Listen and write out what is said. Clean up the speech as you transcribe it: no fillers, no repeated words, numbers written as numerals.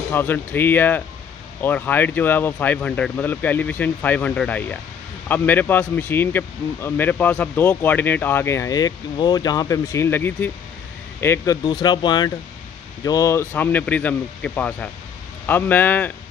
1003 है और हाइट जो है वो 500, मतलब कि एलिवेशन 500 आई है। अब मेरे पास अब दो कोऑर्डिनेट आ गए हैं, एक वो जहाँ पे मशीन लगी थी, एक दूसरा पॉइंट जो सामने प्रिज्म के पास है। अब मैं